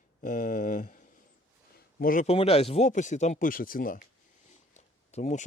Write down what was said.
Може, помиляюсь, в описі там пише ціна. Тому що.